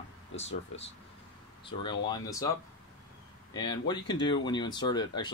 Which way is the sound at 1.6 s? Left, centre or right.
Centre.